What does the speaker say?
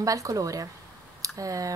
Un bel colore, è